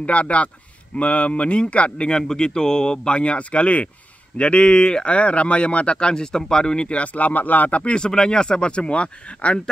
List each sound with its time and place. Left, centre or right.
0.0 s speech: left